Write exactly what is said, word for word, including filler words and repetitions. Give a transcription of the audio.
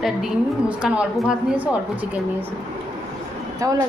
একটা ডিম। মুস্কান অল্প ভাত নিয়েছে, অল্প চিকেন নিয়েছে। তাহলে।